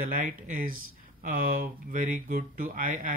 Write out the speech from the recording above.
Light is very good to. I